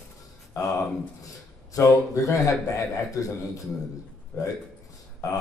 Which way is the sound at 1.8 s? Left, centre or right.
Left.